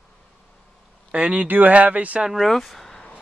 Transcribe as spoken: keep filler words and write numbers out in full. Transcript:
And you do have a sunroof.